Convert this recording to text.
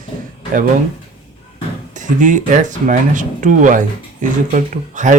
এবং 3x minus 2y is equal to 5।